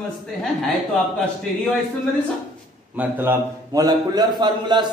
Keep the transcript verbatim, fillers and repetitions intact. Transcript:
समझते हैं, है तो आपका स्टीरियो आइसोमेरिज्म, मतलब मोलेकुलर फार्मूला।